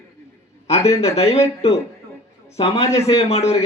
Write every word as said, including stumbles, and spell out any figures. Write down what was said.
ಆದ್ರಿಂದ ದಯವಿಟ್ಟು ಸಮಾಜ ಸೇವೆ ಮಾಡುವವರಿಗೆ.